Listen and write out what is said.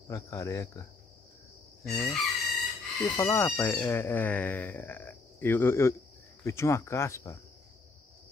Pra careca. É. Ele fala, ah, rapaz, eu tinha uma caspa.